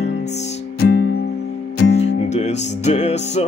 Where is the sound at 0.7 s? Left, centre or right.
Left.